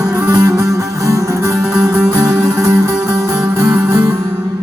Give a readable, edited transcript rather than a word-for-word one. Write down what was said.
(no speech)